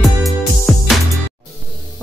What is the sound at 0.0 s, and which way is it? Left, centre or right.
Music, centre.